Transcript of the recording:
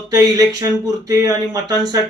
फक्त इलेक्शन पुरते आणि मतांसाठी.